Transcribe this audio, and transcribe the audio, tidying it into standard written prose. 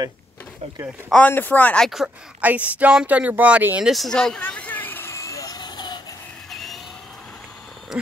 Okay. On the front, I stomped on your body, and this is all.